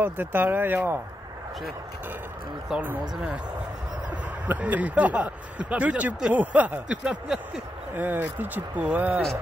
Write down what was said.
Tag tag yog. Tau li no xwb na. Twb tsis pum, twb tsis pum.